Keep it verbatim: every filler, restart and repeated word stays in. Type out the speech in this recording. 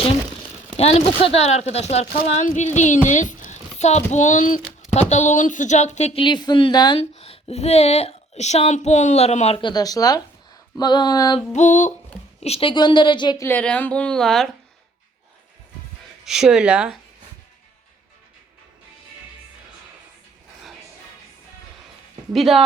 Yani bu kadar arkadaşlar. Kalan bildiğiniz sabun katalogun sıcak teklifinden ve şampuanlarım arkadaşlar. Bu işte göndereceklerim bunlar. Şöyle. Bir daha.